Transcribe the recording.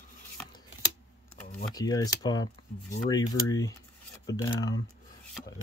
Lucky Ice Pop, Bravery, Hippowdon.